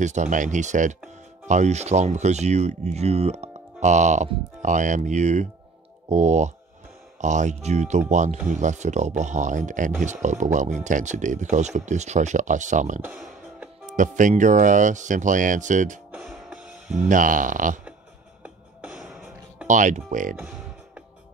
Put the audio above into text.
His domain, he said, "Are you strong because you are I am you, or are you the one who left it all behind and his overwhelming intensity because with this treasure I summoned?" The Fingerer simply answered, "Nah, I'd win."